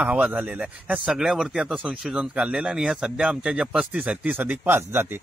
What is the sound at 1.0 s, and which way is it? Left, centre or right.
Speech, centre.